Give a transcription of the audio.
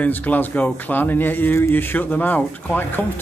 Against Glasgow Clan, and yet you shut them out quite comfortably.